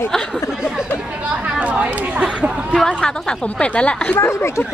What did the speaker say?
พี่ว่าชาต้องสะสมเป็ดแล้วแหละ ที่บ้านมีเป็ดกี่